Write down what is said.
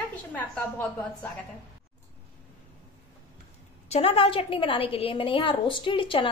Kitchen में आपका बहुत बहुत स्वागत है। चना दाल चटनी बनाने के लिए मैंने यहाँ रोस्टेड चना